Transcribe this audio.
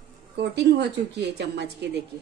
Coating हो चुकी है चम्मच की, देखिए।